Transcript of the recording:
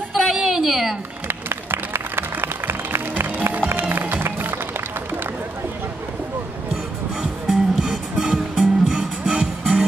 Настроение.